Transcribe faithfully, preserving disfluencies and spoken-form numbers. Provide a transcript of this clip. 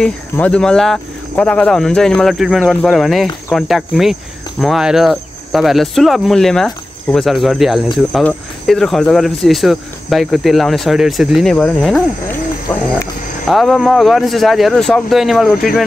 मधुमल्ला कता कता हुनुहुन्छ, एनिमललाई ट्रिटमेन्ट गर्नु पऱ्यो भने कन्ट्याक्ट मी, म आएर तपाईँहरूलाई सुलभ मूल्यमा उपचार गरिदिइहाल्नेछु। अब यत्रो खर्च गरेपछि यसो बाइकको तेल लाउने सय डेढ सय लिनै पऱ्यो नि होइन। अब म गर्नेछु साथीहरू, सक्दो एनिमलको ट्रिटमेन्ट।